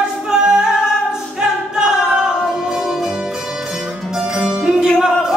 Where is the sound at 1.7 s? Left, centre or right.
Centre.